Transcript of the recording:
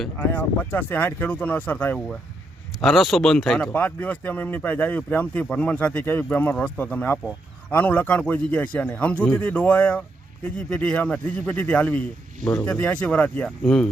અહીંયા 50થી 60 ખેડૂતોને અસર થાય એવું હોય. આ રસ્તો બંધ થાય તો અને 5 દિવસથી અમે એમની પાસે જઈએ, પ્રેમથી ભનમન સાથે કહેવું કે ભાઈ, અમારો રસ્તો તમે આપો. આનું લખાણ કોઈ જગ્યાએ છે નહીં. સમજૂતીથી ડોહાએ ત્રીજી પેઢી છે, અમે ત્રીજી પેઢીથી હાલવી. 70થી 80 વર્ષ થયા.